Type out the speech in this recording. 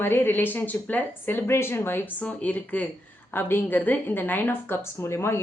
மாதிரி ரிலேஷன்ஷிப்பில் செலிப்ரேஷன் வைப்ஸும் இருக்குது அப்படிங்கிறது இந்த 9 ஆஃப் கப்ஸ் மூலயமா.